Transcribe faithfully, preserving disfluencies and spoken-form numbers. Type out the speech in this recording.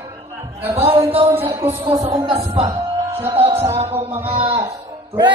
Nabaw ito sa kuskus akong kaspa. Shout out sa akong mga